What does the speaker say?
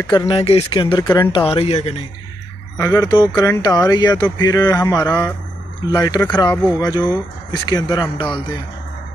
करना है कि इसके अंदर करंट आ रही है कि नहीं। अगर तो करंट आ रही है तो फिर हमारा लाइटर ख़राब होगा जो इसके अंदर हम डालते हैं।